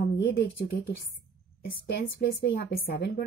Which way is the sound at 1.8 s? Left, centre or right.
Left.